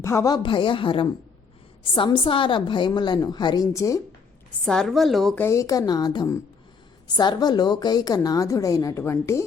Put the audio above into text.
భవభయహరం సంసార భయములను హరించే సర్వలోకైకనాథం సర్వలోకైకనాథుడైనటువంటి.